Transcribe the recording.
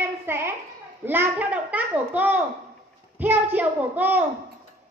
Em sẽ làm theo động tác của cô, theo chiều của cô.